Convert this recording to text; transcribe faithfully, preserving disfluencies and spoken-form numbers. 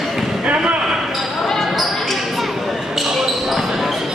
Camera!